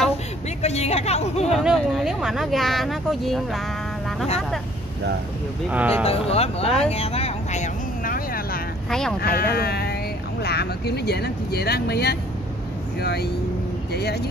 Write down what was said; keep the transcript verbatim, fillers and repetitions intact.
Biết có duyên hay không? Nếu, nếu mà nó ra nó có duyên là là nó hết á. Dạ. À. Từ bữa bữa nghe đó ông thầy ông nói là thấy ông thầy đó luôn. Ông làm mà kêu nó về nó về đó ăn mi á. Rồi chị ở dưới.